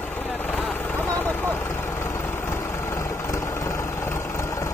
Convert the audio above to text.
ஆமா ஆமா போ.